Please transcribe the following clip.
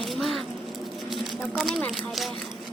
มาก แล้วก็ไม่เหมือนใครด้วยค่ะ